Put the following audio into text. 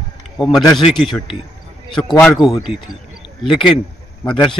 और मदरसे की छुट्टी शुक्रवार को होती थी, लेकिन मदरसे।